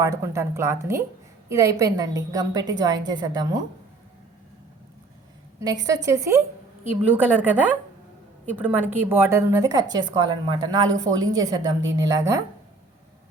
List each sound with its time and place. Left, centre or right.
0.0 s a woman's voice: centre
5.5 s a woman's voice: centre